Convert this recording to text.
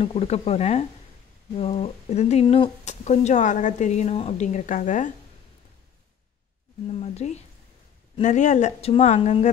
கொடுக்க போகிறேன். ஸோ இது வந்து இன்னும் கொஞ்சம் அழகாக தெரியணும் அப்படிங்கிறக்காக இந்த மாதிரி நிறையா இல்லை, சும்மா அங்கங்கே.